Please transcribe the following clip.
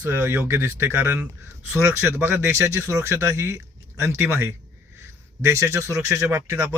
योग्य दिसते, कारण सुरक्षित बघा, देशाची सुरक्षता ही अंतिम आहे. देशाच्या सुरक्षेच्या बाबतीत आपण.